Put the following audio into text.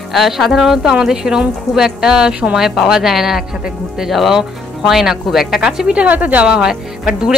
সাধারণত আমাদের সেরকম খুব একটা সময় পাওয়া যায় না, একসাথে ঘুরতে যাওয়াও হয় না খুব একটা। কাছে পিঠে হয়তো যাওয়া হয়, বাট দূরে।